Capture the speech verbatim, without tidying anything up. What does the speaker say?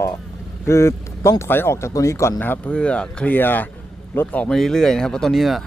คือต้องถอยออกจากตรงนี้ก่อนนะครับ เพื่อเคลียร์ รถออกมาเรื่อยๆนะครับเพราะตอนนี้